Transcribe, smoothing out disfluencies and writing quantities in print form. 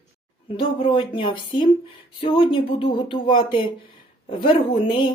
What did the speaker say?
Доброго дня всім! Сьогодні буду готувати вергуни.